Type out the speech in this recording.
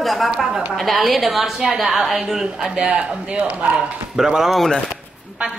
Nggak apa-apa, nggak apa-apa. Ada Ali, ada Marsha, ada Al Aidul, ada Om Tio, Om Adel. Berapa lama, Bunda? 4.